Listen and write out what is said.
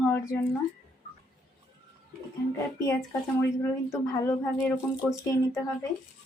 হওয়ার জন্য। এখানকার পেঁয়াজ কাঁচামরিচগুলো কিন্তু ভালোভাবে এরকম কষিয়ে নিতে হবে।